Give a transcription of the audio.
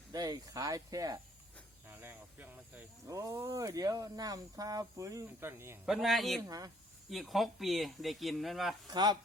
ได้ขายแท้ หน้าแรงเอาเครื่องมาใส่ โอ้ยเดี๋ยวน้ำทาปุ๋ย ต้นนี้ เพิ่นมาอีก หา อีก6 ปีได้กินนั่นว่า ครับ